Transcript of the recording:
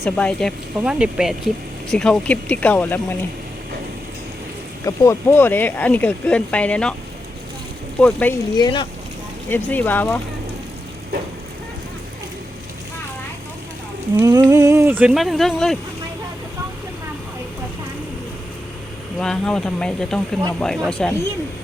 สบายใจประมาณได้8คลิปสิเข้าคลิปที่เก่าแล้วมื้อนี้ ก็โพดโพดเด้อันนี้ก็เกินไปเลยเนาะ โพดไปอีหลีเนาะ FC ว่าบ่ ขึ้นมาทั้งๆเลย ทำไมเธอจะต้องขึ้นมาบ่อยกว่าฉัน ว่าเฮาทำไมจะต้องขึ้นมาบ่อยกว่าฉัน